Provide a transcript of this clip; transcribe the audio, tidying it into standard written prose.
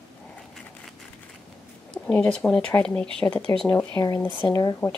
And you just want to try to make sure that there's no air in the center, which